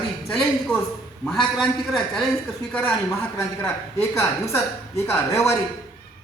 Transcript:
Challenge course, महाक्रांती करा, challenge स्वीकारा आणि महाक्रांती करा. एका दिवसात, एका रविवारी.